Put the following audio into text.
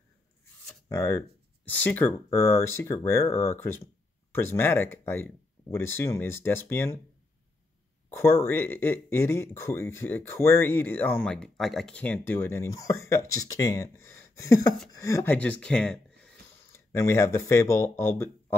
Our secret rare, or our prismatic, I would assume, is Despian Query. Oh my, I can't do it anymore. I just can't. I just can't. Then we have the Fable.